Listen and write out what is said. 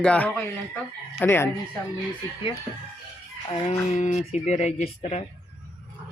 Okay lang to. Ano yan? Galing sa munisipyo. Parang civil registrar.